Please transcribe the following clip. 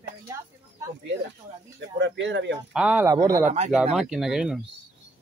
Con piedra. De pura piedra, viejo. Ah, la borda, la máquina que vino.